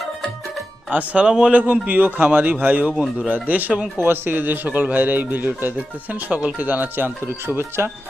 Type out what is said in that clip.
আসসালামু আলাইকুম প্রিয় খামারি ভাই ও বন্ধুরা, দেশ এবং প্রবাস থেকে যে সকল ভাইরা এই ভিডিওটা দেখতেছেন সকলকে জানাচ্ছি আন্তরিক শুভেচ্ছা।